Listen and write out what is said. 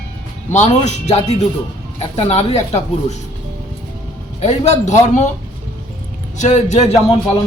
মানুষ জাতি দুটো, একটা নারী একটা পুরুষ। এইবার ধর্ম সে যে যেমন পালন।